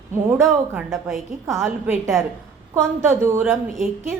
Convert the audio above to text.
మూడవ కొండపైకి కాలు పెట్టారు. కొంత దూరం ఎక్కిన.